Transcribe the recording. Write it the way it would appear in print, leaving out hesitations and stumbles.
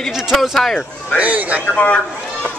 Get your toes higher. There you go. Take your mark.